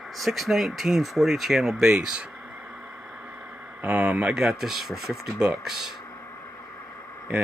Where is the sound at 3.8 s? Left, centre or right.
Right.